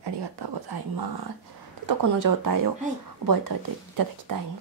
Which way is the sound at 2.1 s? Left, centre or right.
Right.